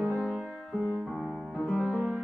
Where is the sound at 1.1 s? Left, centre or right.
Centre.